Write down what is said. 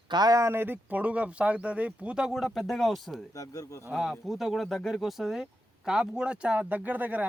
కాయ అనేది పొడుగా సాగుతుంది, పూత కూడా పెద్దగా వస్తుంది, పూత కూడా దగ్గరికి వస్తుంది, కాపు కూడా చాలా దగ్గర దగ్గర.